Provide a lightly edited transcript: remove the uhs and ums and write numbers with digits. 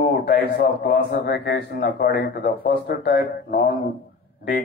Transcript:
Two types of classification according to the first type, non-D.